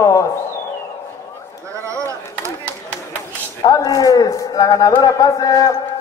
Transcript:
La ganadora. Alice, la ganadora, pase.